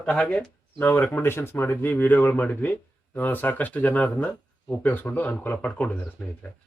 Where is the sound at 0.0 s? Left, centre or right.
Centre.